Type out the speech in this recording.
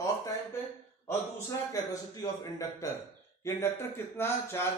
Of time पे, और दूसरा capacity of inductor, inductor कितना चार्ज।